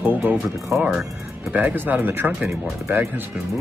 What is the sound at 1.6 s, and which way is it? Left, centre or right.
Speech, right.